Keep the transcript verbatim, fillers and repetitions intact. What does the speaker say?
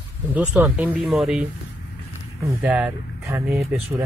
دوستان، این بیماری در تنه به صورت.